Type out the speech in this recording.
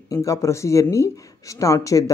ఇంకా ప్రొసీజర్ని స్టార్ట్ చేద్దాం.